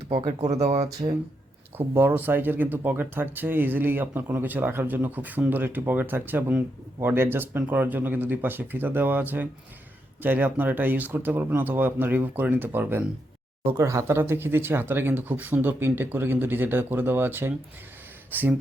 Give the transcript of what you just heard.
Pocket করে দেওয়া আছে। খুব বড় সাইজের কিন্তু পকেট থাকছে। ইজিলি আপনার কোনো কিছু রাখার জন্য খুব সুন্দর একটি পকেট থাকছে এবং বডি অ্যাডজাস্টমেন্ট করার জন্য কিন্তু দুই পাশে ফিতা দেওয়া আছে। চাইলে আপনারা এটা ইউজ করতে পারবেন অথবা আপনার রিমুভ করে নিতে পারবেন। বোরকার হাতাটা দেখিয়ে দিচ্ছি। হাতাটা কিন্তু খুব সুন্দর প্রিন্টেড করে কিন্তু ডিজাইনটা করে দেওয়া আছে। সিম্পল।